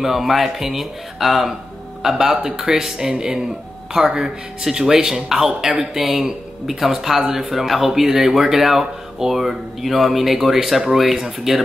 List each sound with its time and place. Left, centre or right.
0.0 s speech: centre